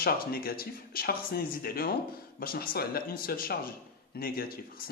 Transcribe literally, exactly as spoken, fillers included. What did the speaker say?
Charge négative، شحال خصني نزيد عليهم باش نحصل على une seule charge négative؟ خصني.